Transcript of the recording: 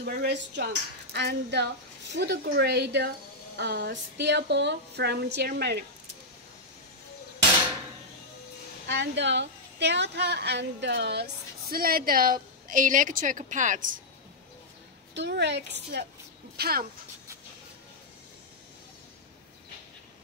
Very strong and food grade steel ball from Germany. And Delta and slide electric parts. Durex pump.